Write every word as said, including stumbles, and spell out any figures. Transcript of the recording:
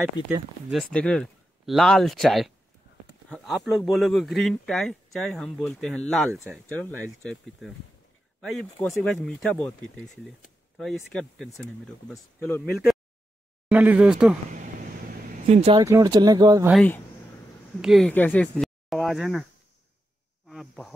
पीते हैं, जैसे देख रहे हो लाल चाय। आप लोग बोलोगे ग्रीन चाय चाय, हम बोलते हैं लाल चाय। चलो लाल चाय पीते हैं भाई। कौशिक भाई मीठा बहुत पीते हैं, इसलिए थोड़ा इसका टेंशन है मेरे को बस। चलो मिलते हैं। फाइनली दोस्तों तीन चार किलोमीटर चलने के बाद भाई ये कैसे आवाज़ है ना, बहुत।